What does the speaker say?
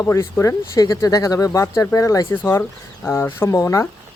Use করেন, সেই ক্ষেত্রে দেখা যাবে বাচ্চার প্যারালাইসিস হওয়ার সম্ভাবনা।